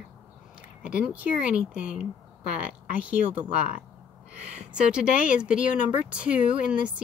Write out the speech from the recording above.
I didn't cure anything, but I healed a lot. So today is video number 2 in this